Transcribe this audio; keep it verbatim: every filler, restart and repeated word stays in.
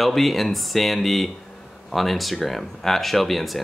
Shelby and Sandy on Instagram, at Shelby and Sandy.